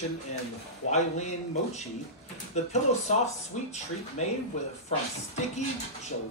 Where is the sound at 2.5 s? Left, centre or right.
Centre.